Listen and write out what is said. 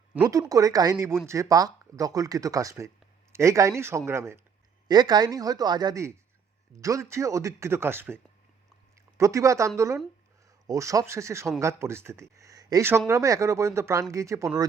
নতুন করে কাহিনী বুনছে পাক দখলকৃত কাশ্মীর। এই কাহিনী সংগ্রামের, এ কাহিনী হয়তো আজাদির। জ্বলছে অধিকৃত কাশ্মীর, প্রতিবাদ আন্দোলন ও সবশেষে সংঘাত পরিস্থিতি। এই সংগ্রামে এখনও পর্যন্ত প্রাণ গিয়েছে 15।